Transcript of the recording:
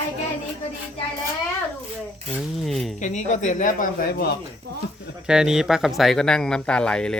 แค่นี้ก็ดีใจแล้วลูกเอ้ย นี่ แค่นี้ก็เสร็จแล้วปามสายบอก แค่นี้ป้าคำใสก็นั่งน้ำตาไหลเลย